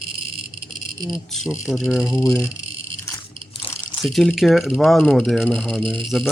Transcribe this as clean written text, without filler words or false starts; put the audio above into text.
От, супер реагує. Це тільки два аноди, я нагадую.